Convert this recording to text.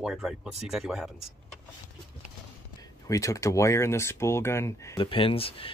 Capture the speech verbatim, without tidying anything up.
Wired right. Let's see exactly what happens. We took the wire in the spool gun, the pins.